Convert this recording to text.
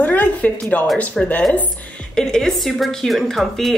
Literally $50 for this. It is super cute and comfy.